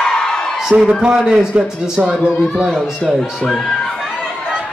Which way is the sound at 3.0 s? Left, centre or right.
Centre.